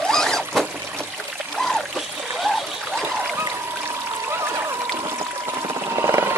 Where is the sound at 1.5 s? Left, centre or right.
Centre.